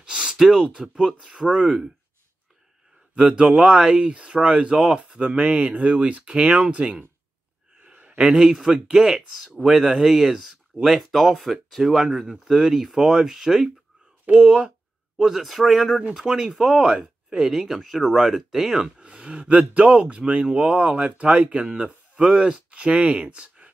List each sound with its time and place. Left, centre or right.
0.0 s gasp: right
0.7 s speech: right
3.2 s speech: right
4.0 s speech: right
5.7 s speech: right
6.2 s speech: right
7.8 s a sound: right
8.4 s speech: centre
11.9 s speech: centre
14.4 s speech: centre
15.4 s speech: centre
18.9 s speech: right